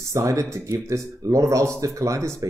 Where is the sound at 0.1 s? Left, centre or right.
Right.